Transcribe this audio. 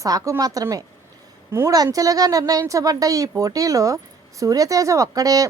సాకు మాత్రమే. 3 అంచెలుగా నిర్ణయించబడ్డ ఈ పోటీలో సూర్యతేజ ఒక్కడే.